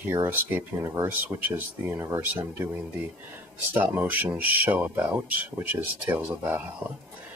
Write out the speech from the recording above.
Heroscape universe, which is the universe I'm doing the stop motion show about, which is Tales of Valhalla.